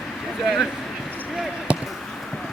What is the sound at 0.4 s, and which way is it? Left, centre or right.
Speech, centre.